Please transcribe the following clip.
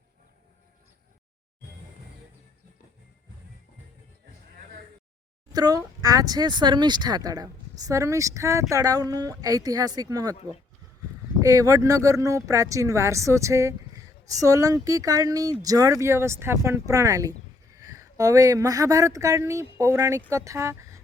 મિત્રો, આ છે શર્મિષ્ઠા તળાવ. શર્મિષ્ઠા તળાવનું ઐતિહાસિક મહત્ત્વ એ વડનગરનો પ્રાચીન વારસો છે. સોલંકી કાળની જળ વ્યવસ્થાપન પ્રણાલી, હવે મહાભારત કાળની પૌરાણિક કથા.